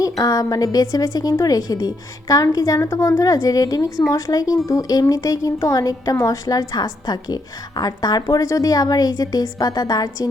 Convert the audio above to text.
মানে বেছে বেছে কিন্তু রেখে দিই। কারণ কি জানো তো বন্ধুরা, যে রেডিমিক্স মশলায় কিন্তু এমনিতেই কিন্তু অনেকটা মশলার ঝাঁজ থাকে, আর তারপরে যদি আবার এই যে তেজপাতা, দারচিনি।